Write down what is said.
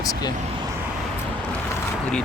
Рід.